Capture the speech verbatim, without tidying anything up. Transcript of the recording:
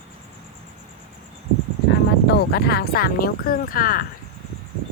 ฮามาโตะกระถางสามนิ้วครึ่งค่ะ